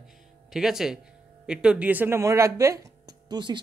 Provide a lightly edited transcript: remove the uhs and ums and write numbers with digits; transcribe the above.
ঠিক আছে? একটু ডিএসএমটা মনে রাখবে, 260।